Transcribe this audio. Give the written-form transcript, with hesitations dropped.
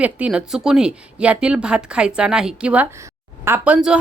व्यक्तीनं चुकूनही यातील भात खायचा नाही किंवा आपण जो